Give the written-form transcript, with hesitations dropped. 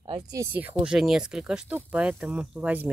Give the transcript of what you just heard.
А здесь их уже несколько штук, поэтому возьмем.